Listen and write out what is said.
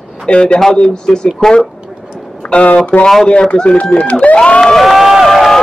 And the Housing Assistance Corp for all their efforts in the community.